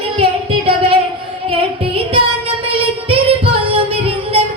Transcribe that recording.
കേട്ടിടവേ കേട്ടിതാനമിളിത്തിരി പോലും ഇരുന്ന.